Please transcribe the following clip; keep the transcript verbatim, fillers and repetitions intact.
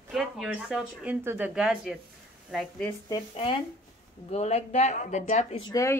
Get yourself into the gadget. Like this, step in, go like that. The dot is there.